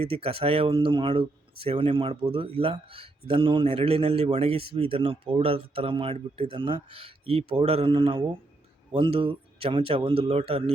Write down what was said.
ರೀತಿ ಕಷಾಯವನ್ನು ಸೇವನೆ ಮಾಡ್ಬೋದು. ಇಲ್ಲ ಇದನ್ನು ನೆರಳಿನಲ್ಲಿ ಒಣಗಿಸಿ ಇದನ್ನು ಪೌಡರ್ ಥರ ಮಾಡಿಬಿಟ್ಟು ಈ ಪೌಡರನ್ನು ನಾವು ಒಂದು ಚಮಚ ಒಂದು ಲೋಟ.